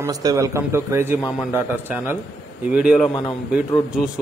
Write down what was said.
నమస్తే, welcome to crazy mom and daughter channel. ఈ వీడియోలో మనం బీట్రూట్ జ్యూస్.